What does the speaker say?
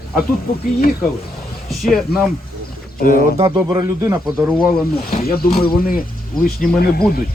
А тут, поки їхали, ще нам одна добра людина подарувала ножки. Я думаю, вони лишніми не будуть.